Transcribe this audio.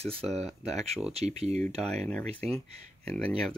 This is the actual GPU die and everything, and then you have